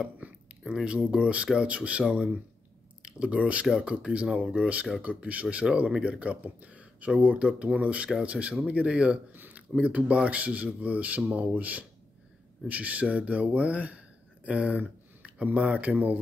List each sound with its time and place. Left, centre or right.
0.0 s a sound: centre
0.8 s speech: centre
9.3 s speech: right